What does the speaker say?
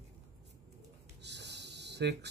6.